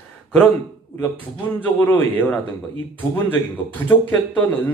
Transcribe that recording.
그런 우리가 부분적으로 예언하던 것, 이 부분적인 것, 부족했던.